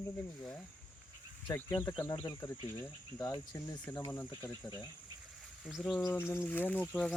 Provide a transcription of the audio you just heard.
ನಿಮಗೆ ಚಕ್ಕೆ ಅಂತ ಕನ್ನಡದಲ್ಲಿ ಕರಿತೀವಿ, ದಾಲ್ಚಿನ್ನಿ ಸಿನಮನ್ ಅಂತ ಕರೀತಾರೆ. ಇದ್ರ ನಿಮ್ಗೆ ಏನು ಉಪಯೋಗ?